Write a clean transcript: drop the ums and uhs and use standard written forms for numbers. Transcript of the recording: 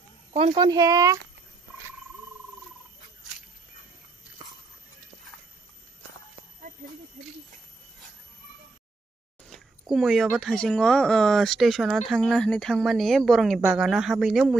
कौन कौन है? Kumui obo thaisingo station o thangna hinui thangmani borokni bagan o habui no.